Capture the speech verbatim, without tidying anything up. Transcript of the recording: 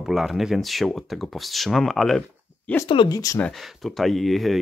Fabularny, więc się od tego powstrzymam, ale jest to logiczne tutaj.